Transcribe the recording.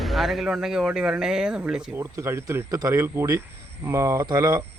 ആരെങ്കിലും ഉണ്ടെങ്കിൽ ഓടി വരണേന്ന് വിളിച്ചു. തോർത്ത് കഴുത്തിലിട്ട് തലയിൽ കൂടി തല.